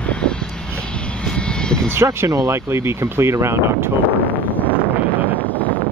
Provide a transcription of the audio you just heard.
The construction will likely be complete around October 2011.